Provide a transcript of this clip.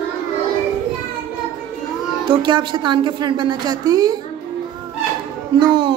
तो क्या आप शैतान के फ्रेंड बनना चाहते हैं? नो।